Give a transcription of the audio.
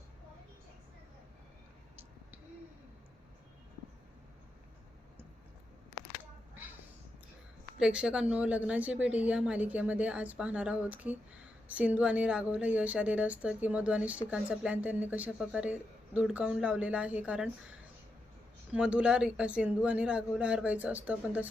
प्रेक्षकांनो, लग्नाची बेडी या मालिकेमध्ये आज पाहणार आहोत की सिंधू आणि राघवला यश आलेलं असतं की मधू आणि श्रीकांतचा प्लॅन त्यांनी कशा प्रकारे धुडकावून लावलेला आहे. कारण मधूला सिंधू आणि राघवला हरवायचं असतं, पण तसं.